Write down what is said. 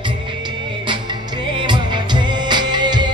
प्रेमाचे.